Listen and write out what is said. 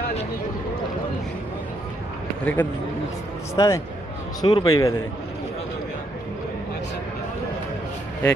ستا دی؟ څو روپۍ ویلې دی؟